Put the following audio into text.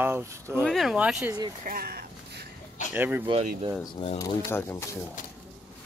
Who even watches your crap? Everybody does, man. Who are you talking to?